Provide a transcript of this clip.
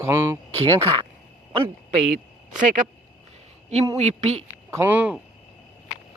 ของขี้ข้างขากมันไปใส่กับ อิมุยปิของ